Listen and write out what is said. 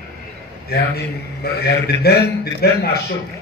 يعني بتبان مع الشغل.